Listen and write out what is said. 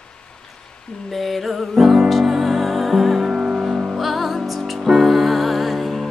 Made a wrong turn once or twice.